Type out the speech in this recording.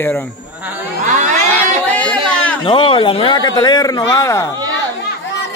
Dijeron. No, la nueva Cataleya renovada.